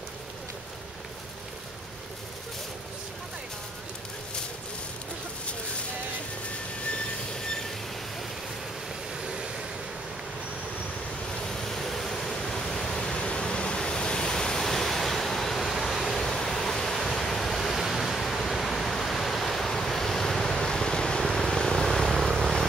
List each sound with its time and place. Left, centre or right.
9.2 s vehicle: centre
11.4 s pink noise: centre
16.2 s waves: centre
19.9 s vehicle: centre
21.9 s vehicle: centre